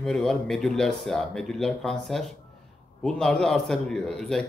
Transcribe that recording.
Tümörü var. Medüller CA, medüller kanser. Bunlar da artabiliyor. Özellikle